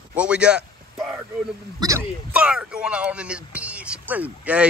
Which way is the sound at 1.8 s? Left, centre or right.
Centre.